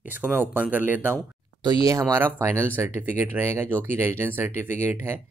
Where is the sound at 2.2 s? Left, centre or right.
Right.